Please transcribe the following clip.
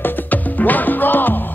What's wrong?